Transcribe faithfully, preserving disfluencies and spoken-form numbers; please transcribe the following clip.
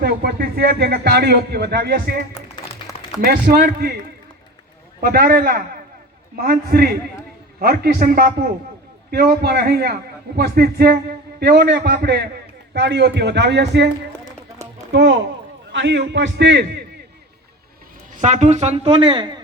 ઉપસ્થિત છે, જેને તાળીઓથી વધાવીએ છીએ. મેસવાણથી પધારેલા મહંત શ્રી હરકિશન બાપુ, તેઓ પણ અહીંયા ઉપસ્થિત છે, તેઓને પણ આપણે તાળીઓથી વધાવીએ છીએ. તો અહીં ઉપસ્થિત સાધુ સંતોને.